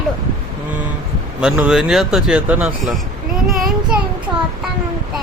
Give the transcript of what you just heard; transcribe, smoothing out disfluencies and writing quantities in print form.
మరి నువ్వేం చేస్తావు చేతాను అసలు? నేనేం చేయను, చూస్తానంతే.